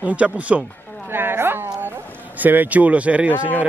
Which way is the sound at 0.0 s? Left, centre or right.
Centre.